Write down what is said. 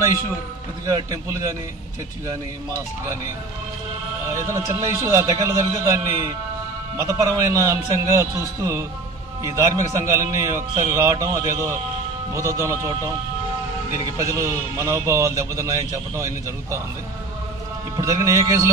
Issue కొద్దిగా temple కానీ, church కానీ, మాస్క్ కానీ ఏదైనా చిన్న ఇష్యూ ఆ దగ్గరలో జరిగితే దాన్ని మతపరమైన అంశంగా చూస్తూ ఈ ధార్మిక సంఘాలన్నీ ఒకసారి రావటం, అదేదో భూతద్దంలో చూడటం, దీనికి ప్రజలు మనోభావాలు దెబ్బతిన్నాయని చెప్పడం అన్నీ జరుగుతూ ఉంది. ఇప్పుడు జరిగిన ఏ కేసులో